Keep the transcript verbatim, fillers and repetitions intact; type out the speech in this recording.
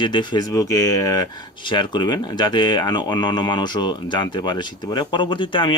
নিজেদের ফেসবুকে শেয়ার করবেন, যাতে অন্য অন্য মানুষও জানতে পারে, শিখতে পারে। পরবর্তীতে আমি।